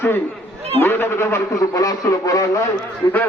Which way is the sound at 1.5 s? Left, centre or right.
Left.